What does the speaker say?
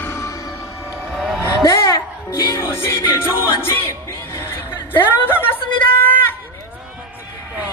네. 기호 11 조원진. 네, 여러분 반갑습니다.